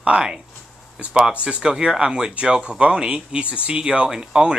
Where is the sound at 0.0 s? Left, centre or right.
Centre.